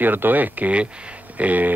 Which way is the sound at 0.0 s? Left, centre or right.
Right.